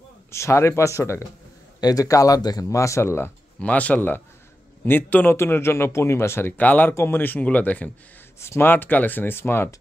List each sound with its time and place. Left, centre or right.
0.3 s a man's voice: left
1.8 s speech: left
3.5 s a man's voice: centre
6.5 s speech: centre
8.4 s speech: left